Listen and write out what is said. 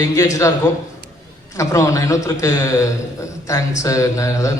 எங்கேஜாக இருக்கும். அப்புறம் நான் இன்னொருத்தருக்கு thanks, அதாவது.